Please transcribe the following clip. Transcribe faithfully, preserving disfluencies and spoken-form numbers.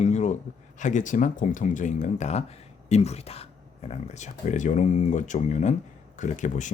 종류로 하겠지만 공통적인 건 다 인불이다 라는 거죠. 그래서 이런 것 종류는 그렇게 보시면.